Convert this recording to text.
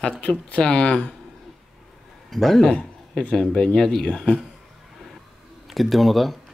A tutta... Bello. Questo è impegnativo. Che devo notare?